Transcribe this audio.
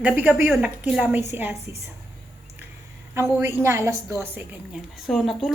Gabi-gabi yun, nakikilamay si Asis. Ang uwi niya alas 12, ganyan. So, natulog.